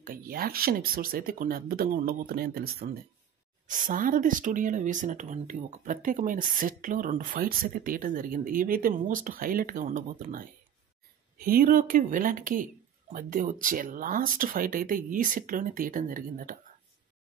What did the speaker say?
Action episodes అయితే కొన్ని అద్భుతంగా ఉండబోతున్నాయని తెలుస్తుంది. సారథి స్టూడియోలో వేసినటువంటి ఒక ప్రత్యేకమైన సెట్లో రెండు ఫైట్స్ అయితే తీయటం జరిగింది. ఇవైతే మోస్ట్ హైలైట్గా ఉండబోతున్నాయి. హీరోకి విలన్కి మధ్య వచ్చే లాస్ట్ ఫైట్ అయితే ఈ సెట్లోనే తీయటం జరిగిందట.